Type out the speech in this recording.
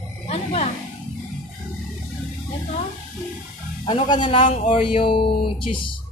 Ano ba? Ito? Ano ka na lang, Oreo cheese.